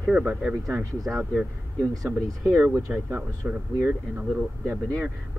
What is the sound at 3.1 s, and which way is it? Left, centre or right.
Speech, right.